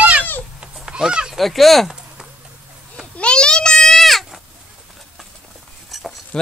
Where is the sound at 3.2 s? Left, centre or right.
Centre.